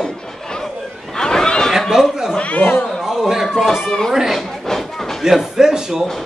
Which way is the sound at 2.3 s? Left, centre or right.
Left.